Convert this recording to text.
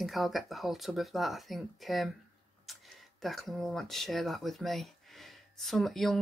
Think I'll get the whole tub of that. I think Declan will want to share that with me. Some Young